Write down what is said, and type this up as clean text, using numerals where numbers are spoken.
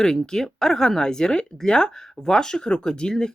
Скриньки, органайзери для ваших рукодільних.